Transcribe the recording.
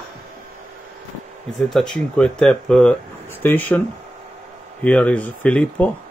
Z5 tap station. Here is Filippo.